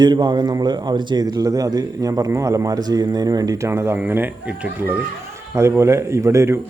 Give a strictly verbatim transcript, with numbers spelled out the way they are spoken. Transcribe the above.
ഈ ഒരു ഭാഗം നമ്മൾ അവർ ചെയ്തിട്ടുള്ളത്, അത് ഞാൻ പറഞ്ഞു അലമാര ചെയ്യുന്നതിന് വേണ്ടിയിട്ടാണ് അത് അങ്ങനെ ഇട്ടിട്ടുള്ളത്. അതുപോലെ ഇവിടെ ഒരു